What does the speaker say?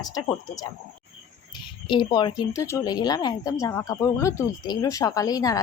কাজটা করতে যাব। এরপর কিন্তু চলে গেলাম একদম জামা কাপড়গুলো তুলতে। এগুলো সকালেই নাড়া।